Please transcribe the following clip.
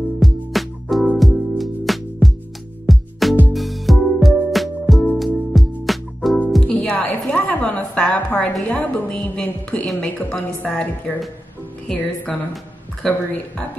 Y'all, if y'all have on a side part, do y'all believe in putting makeup on the side if your hair is gonna cover it? I be